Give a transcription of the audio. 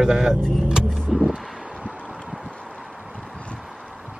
That.